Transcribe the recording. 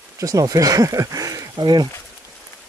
Just no feel. I mean,